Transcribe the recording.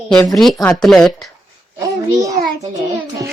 Every athlete. Every athlete.